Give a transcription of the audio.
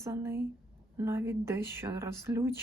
Навіть дещо розлючений.